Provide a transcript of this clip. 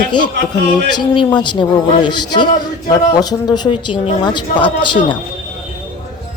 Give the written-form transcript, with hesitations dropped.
থেকে একটুখানি চিংড়ি মাছ নেব বলে এসেছি, বাট পছন্দসই চিংড়ি মাছ পাচ্ছি না।